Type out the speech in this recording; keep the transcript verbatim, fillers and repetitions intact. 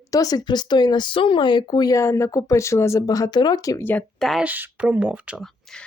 Досить пристойна сума, яку я накопичила за багато років, я теж промовчала.